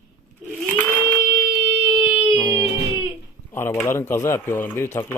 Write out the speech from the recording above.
Arabaların kaza yapıyor oğlum. Biri takla.